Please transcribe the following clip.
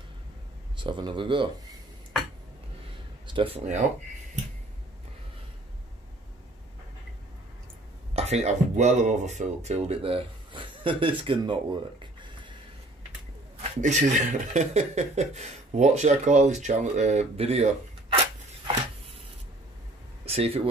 Let's have another go. It's definitely out. I think I've well overfilled it there. This cannot work. This is what should I call this channel video? See if it works.